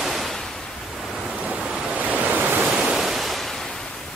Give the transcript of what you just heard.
(no speech)